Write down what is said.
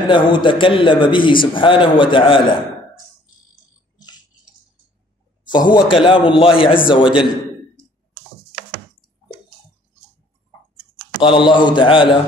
لأنه تكلم به سبحانه وتعالى، فهو كلام الله عز وجل. قال الله تعالى: